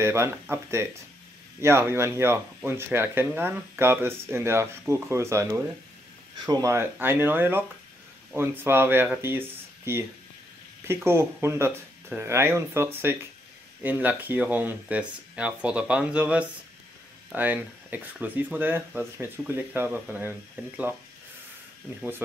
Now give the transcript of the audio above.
Modellbahn-Update. Ja, wie man hier unschwer erkennen kann, gab es in der Spurgröße 0 schon mal eine neue Lok. Und zwar wäre dies die Piko 143 in Lackierung des Erfurter Bahnservice. Ein Exklusivmodell, was ich mir zugelegt habe von einem Händler. Und ich muss